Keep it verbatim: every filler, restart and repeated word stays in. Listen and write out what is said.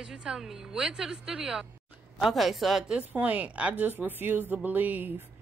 You telling me you went to the studio? Okay, so at this point, I just refuse to believe.